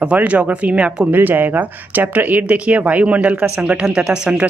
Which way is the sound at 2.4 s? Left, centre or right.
Right.